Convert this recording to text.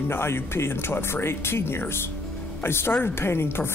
To IUP and taught for 18 years. I started painting.